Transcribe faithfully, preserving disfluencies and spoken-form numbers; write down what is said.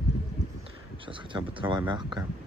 Сейчас хотя бы трава мягкая.